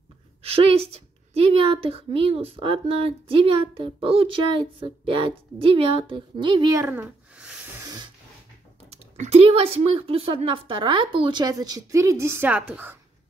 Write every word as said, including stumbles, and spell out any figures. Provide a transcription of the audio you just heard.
шесть девятых минус одна девятая получается пять девятых. Неверно. три восьмых плюс одна вторая получается четыре десятых.